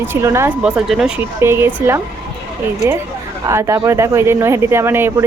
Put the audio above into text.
ছিল না, বসার জন্য সিট পেয়ে গিয়েছিলাম এই যে। আর তারপরে দেখো এই যে নৈহাটিতে মানে এরপরে।